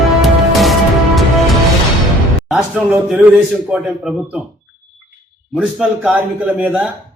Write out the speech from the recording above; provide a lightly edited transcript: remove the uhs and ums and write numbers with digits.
రాష్ట్రంలో తెలుగుదేశం కూటమి ప్రభుత్వం మున్సిపల్ కార్మికుల మీద